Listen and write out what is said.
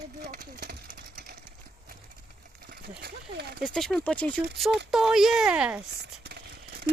Jesteśmy po cięciu. Co to jest?